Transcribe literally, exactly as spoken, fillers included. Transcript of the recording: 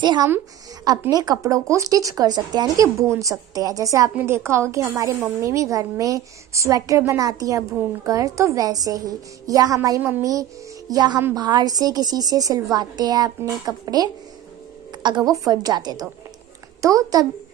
से हम अपने कपड़ों को स्टिच कर सकते हैं, यानी कि बुन सकते हैं। जैसे आपने देखा होगा कि हमारी मम्मी भी घर में स्वेटर बनाती है बुन कर, तो वैसे ही या हमारी मम्मी या हम बाहर से किसी से सिलवाते हैं अपने कपड़े अगर वो फट जाते तो तो तब।